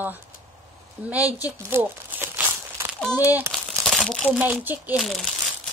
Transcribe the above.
Magic book. Ini buku magic ini.